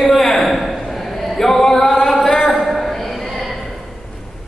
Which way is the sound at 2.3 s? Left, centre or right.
Left.